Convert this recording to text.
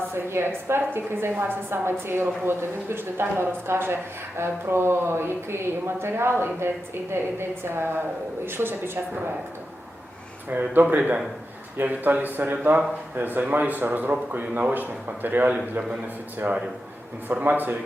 Є експерт, який займався саме цією роботою. Він більш детально розкаже, про який матеріал йшлося під час проекту. Добрий день. Я Віталій Середа, займаюся розробкою наочних матеріалів для бенефіціарів. Інформація,